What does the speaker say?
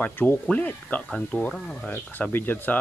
Pa-chocolate, kakanto ra. Ay, kasabi diad sa